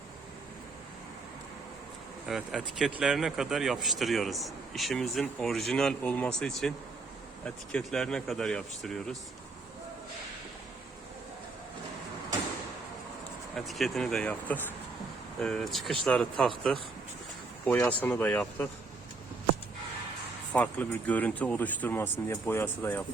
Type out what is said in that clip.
Evet, etiketlerine kadar yapıştırıyoruz. İşimizin orijinal olması için etiketlerine kadar yapıştırıyoruz. Etiketini de yaptık. Çıkışları taktık. Boyasını da yaptık. Farklı bir görüntü oluşturmasın diye boyası da yapıldı.